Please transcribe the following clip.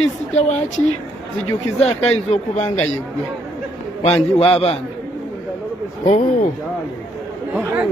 Sijja waaki zijukizaako ayinza okuba nga yeggwe wangi w'abaana. Oh.